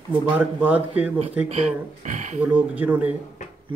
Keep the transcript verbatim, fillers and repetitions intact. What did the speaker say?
मुबारकबाद के मुस्तहिक हैं वो लोग जिन्होंने।